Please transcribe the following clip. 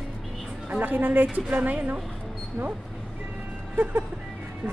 Ang laki ng leche flan na yun, no? No?